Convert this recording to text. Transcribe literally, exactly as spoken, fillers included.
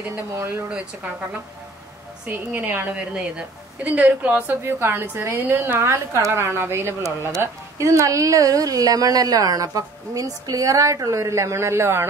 ഇതിന്റെ മുകളിലൂടെ വെച്ച് കാണാം. കാരണം സി ഇങ്ങനെയാണ് വരുന്നത്. ഇത് ഇതിന്റെ ഒരു ക്ലോസപ്പ് വ്യൂ കാണിച്ചു തരാം. ഇതിനൊരു നാല് കളറാണ് അവൈലബിൾ ഉള്ളത്. ഇത് നല്ലൊരു ലെമൺ യെല്ലോ ആണ്. അപ്പൊ മീൻസ് ക്ലിയർ ആയിട്ടുള്ള ഒരു ലെമൺ യെല്ലോ ആണ്.